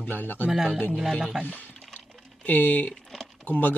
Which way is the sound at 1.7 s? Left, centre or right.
Left.